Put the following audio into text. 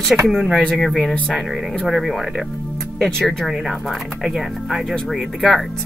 Check your moon rising or Venus sign readings, whatever you want to do. It's your journey, not mine. Again, I just read the cards.